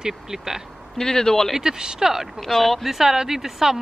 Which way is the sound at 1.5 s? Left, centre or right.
Centre.